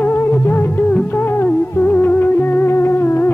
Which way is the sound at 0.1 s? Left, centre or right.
Left.